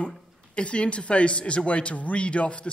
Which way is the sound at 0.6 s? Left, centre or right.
Left.